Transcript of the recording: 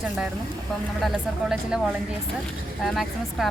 ഉണ്ടായിരുന്നു. അപ്പം നമ്മുടെ അൽ അസ്ഹർ കോളേജിലെ volunteers maximum scrap.